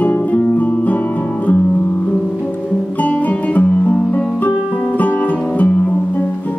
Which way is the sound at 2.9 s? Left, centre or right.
Left.